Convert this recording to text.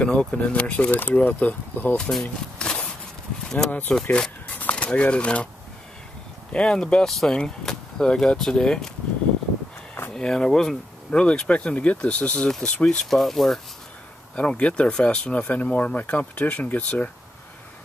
Open in there, so they threw out the whole thing. Yeah, that's okay. I got it now. And the best thing that I got today, and I wasn't really expecting to get this. This is at the sweet spot where I don't get there fast enough anymore. My competition gets there.